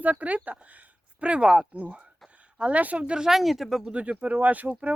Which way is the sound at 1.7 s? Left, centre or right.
Right.